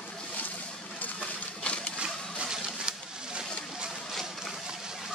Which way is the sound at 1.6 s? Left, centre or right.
Left.